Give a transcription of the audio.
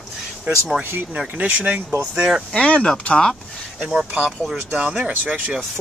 There's some more heat and air conditioning, both there and up top, and more pop holders down there. So you actually have